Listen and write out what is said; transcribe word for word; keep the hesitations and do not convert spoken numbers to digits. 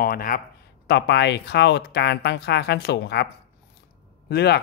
นะครับ ต่อไปเข้าการตั้งค่าขั้นสูงครับ เลือก